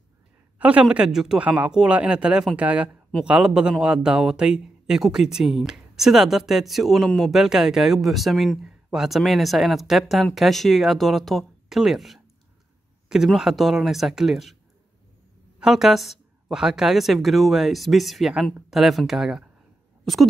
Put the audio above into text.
Halkaa markaad joogto, waxaa macquul ah inaad taleefankaaga muuqaalo badan oo aad daawatay ay ku kaydsan yihiin. Sidaa darteed, si uuna moobeelkaaga kaaga buuxsamin, waxaad samaynaysaa inaad qaybtan cache-ga aad doorato clear, kadibna waxaad dooranaysaa clear. Halkaas waxaa kaaga save garoobaya space fiican taleefankaaga. Isku.